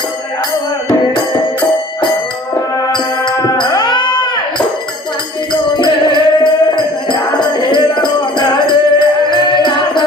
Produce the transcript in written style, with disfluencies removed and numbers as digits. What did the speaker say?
ಯಾಕ.